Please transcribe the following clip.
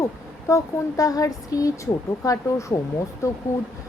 তখন তাহার স্ত্রী ছোটোখাটো সমস্ত খুঁত।